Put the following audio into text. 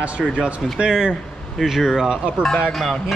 Master adjustment there. Here's your upper bag mount here.